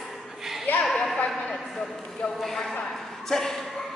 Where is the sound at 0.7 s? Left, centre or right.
Left.